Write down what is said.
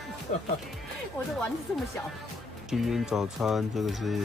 我的碗是这么小。今天早餐这个是。